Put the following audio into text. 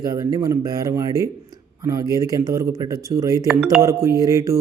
కాదండి, మనం బేరం ఆడి మనం ఆ గేదెకి ఎంతవరకు పెట్టచ్చు, రైతు ఎంతవరకు ఏ రేటు.